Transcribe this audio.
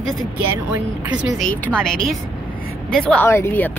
This again on Christmas Eve to my babies. This will already be up.